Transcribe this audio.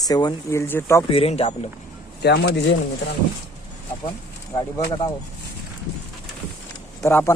7L जे top variant आहे आपलं, त्यामध्ये जे ना मित्रांनो, आपण गाडी बघत आहोत. तर आपण.